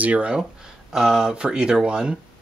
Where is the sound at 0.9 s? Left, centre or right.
Centre.